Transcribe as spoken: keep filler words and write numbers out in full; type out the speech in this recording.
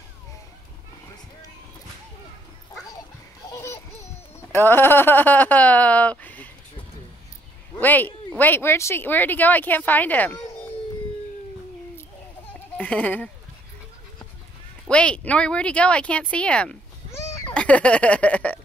Oh. Wait, wait, where'd she, where'd he go? I can't find him. Wait, Nori, where'd he go? I can't see him.